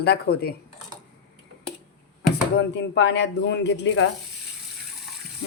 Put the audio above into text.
दाखवते. असं 2-3 पाण्यात धुवून घेतली का.